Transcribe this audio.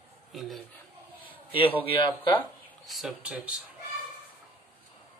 11। ये हो गया आपका सब्ट्रैक्शन।